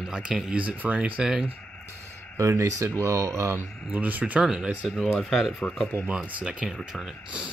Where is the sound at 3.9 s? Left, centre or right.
Right.